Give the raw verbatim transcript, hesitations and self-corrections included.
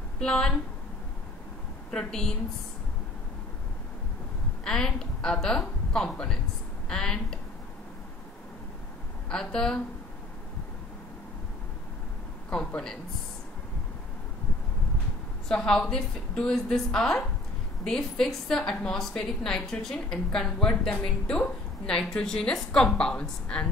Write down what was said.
Plant proteins and other components and other components. So how they do is this are, they fix the atmospheric nitrogen and convert them into nitrogenous compounds, and